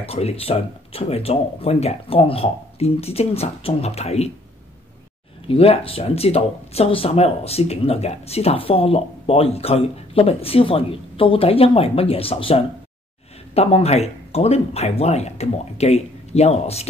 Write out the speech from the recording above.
距離上摧毀咗俄軍嘅光學電子偵察綜合體。如果有人想知道周三喺俄羅斯境內嘅斯塔夫羅波爾區六名消防員到底因為乜嘢受傷，答案係嗰啲唔係烏克蘭人嘅無人機，而係俄羅斯。